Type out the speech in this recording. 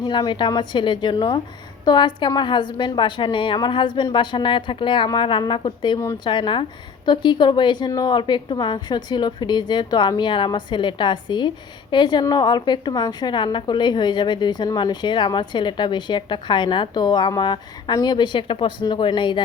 নিলাম, এটা আমার ছেলের জন্য। তো আজকে আমার হাজব্যান্ড বাসা নেই, আমার হাজব্যান্ড বাসা না থাকলে আমার রান্না করতেই মন চায় না। তো কি করবো, এই জন্য অল্প একটু মাংস ছিল ফ্রিজে, তো আমি আর আমার ছেলেটা আছি, এই জন্য অল্প একটু মাংস রান্না করলেই হয়ে যাবে দুইজন মানুষের। আমার ছেলেটা বেশি একটা খায় না, তো আমিও বেশি একটা পছন্দ করি না।